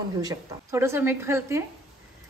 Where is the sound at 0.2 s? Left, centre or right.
Centre.